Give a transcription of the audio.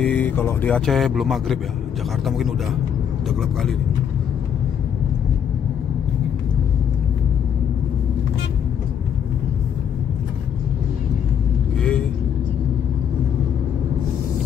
Kalau di Aceh belum maghrib ya, Jakarta mungkin udah gelap kali nih. Oke.